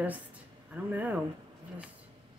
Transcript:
I don't know, just.